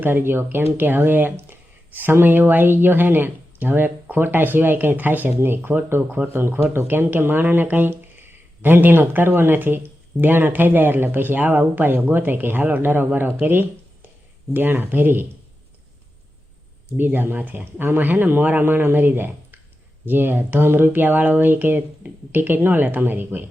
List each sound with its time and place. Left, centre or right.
0.0 s speech: right
17.0 s speech: right
17.7 s speech: right